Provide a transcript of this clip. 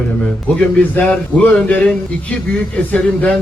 Dönümü. Bugün bizler Ulu Önder'in iki büyük eserinden